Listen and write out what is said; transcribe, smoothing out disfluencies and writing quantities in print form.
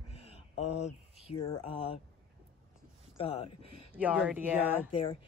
of your yard, yeah. Yard there.